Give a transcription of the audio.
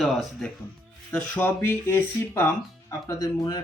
দেওয়া আছে দেখুন। তা সবই এসি পাম্প, আপনাদের মনে।